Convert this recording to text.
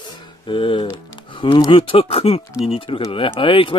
フグタくんに似てるけどね。はい、来ま